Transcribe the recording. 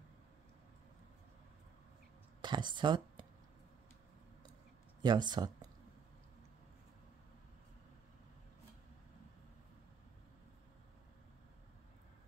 다섯, 여섯.